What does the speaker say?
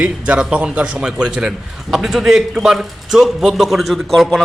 যারা তখনকার সময় করেছিলেন। আপনি যদি একটুবার চোখ বন্ধ করে যদি কল্পনা